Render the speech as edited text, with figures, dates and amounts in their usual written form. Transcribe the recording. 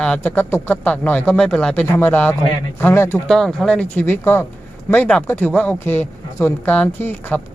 อาจจะกระตุกกระตักหน่อยก็ไม่เป็นไรเป็นธรรมดาของครั้งแรกถูกต้องครั้งแรกในชีวิตก็ไม่ดับก็ถือว่าโอเค ส่วนการที่ขับ